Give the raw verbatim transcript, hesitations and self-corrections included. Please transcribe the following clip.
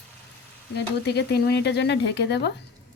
দু থেকে তিন মিনিটের জন্য ঢেকে দেবো।